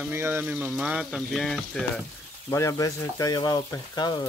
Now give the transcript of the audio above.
Amiga de mi mamá también, varias veces te ha llevado pescado.